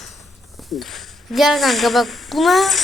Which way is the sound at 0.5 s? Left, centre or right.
Centre.